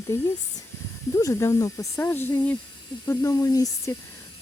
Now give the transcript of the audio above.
Є дуже давно посаджені в одному місці.